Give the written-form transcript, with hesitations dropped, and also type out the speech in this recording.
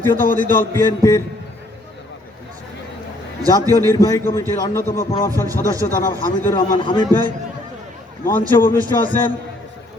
জাতীয়তাবাদী দল বিএনপির জাতীয় নির্বাহী কমিটির অন্যতম প্রভাবশালী সদস্য জনাব হামিদুর রহমান হামিদ ভাই মঞ্চে উপবিষ্ট আছেন।